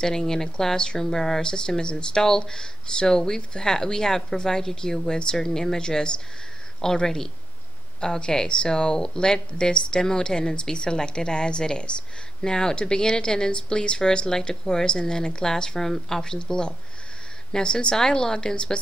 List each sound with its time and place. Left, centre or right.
0.0 s speech: centre
1.4 s a woman's voice: centre